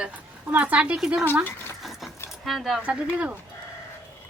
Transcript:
ও মা, চারটে কি দেবো মা? হ্যাঁ দাও। চারটে দিয়ে দেবো।